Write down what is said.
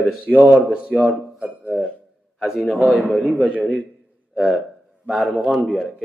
بسیار بسیار هزینه های مالی و جانی به ارمغان بیاره.